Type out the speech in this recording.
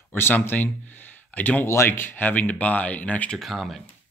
or something. I don't like having to buy an extra comic.